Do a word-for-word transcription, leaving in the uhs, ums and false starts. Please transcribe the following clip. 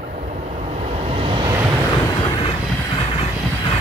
(no speech)